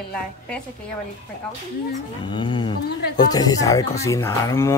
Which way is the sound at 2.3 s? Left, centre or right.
Centre.